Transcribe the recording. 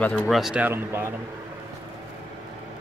About to rust out on the bottom.